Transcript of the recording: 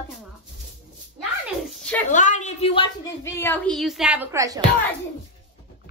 Y'all niggas tripping. Lonnie, if you watching this video, he used to have a crush on you. No, I didn't.